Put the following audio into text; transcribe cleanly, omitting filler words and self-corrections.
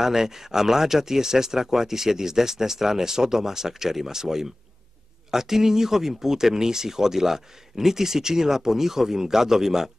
A mlađa ti je sestra koja ti sjedi s desne strane Sodoma sa kćerima svojim. A ti ni njihovim putem nisi hodila, niti si činila po njihovim gadovima.